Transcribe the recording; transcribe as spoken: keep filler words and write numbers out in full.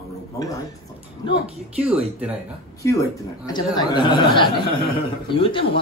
ろくまんぐらい入ってたかな。きゅうはいってないな。きゅうはいってない。あ、じゃあまだまだね。言うても。